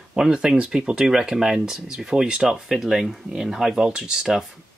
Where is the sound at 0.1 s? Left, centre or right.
Centre.